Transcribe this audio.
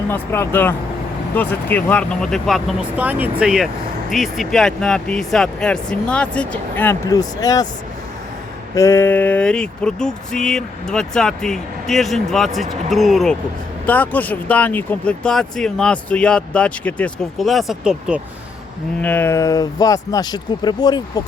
У нас, правда, досить таки в гарному, адекватному стані. Це є 205 на 50 R17 M плюс S. Рік продукції 20 тиждень 22 року. Також в даній комплектації в нас стоять датчики тиску в колесах, тобто вас на щитку приборів.